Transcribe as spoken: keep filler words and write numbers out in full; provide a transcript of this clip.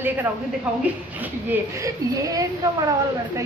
लेकर आऊंगी, दिखाऊंगी। ये ये इनका बड़ा वाला लड़का।